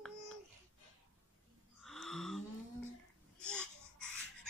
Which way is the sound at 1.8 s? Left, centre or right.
Centre.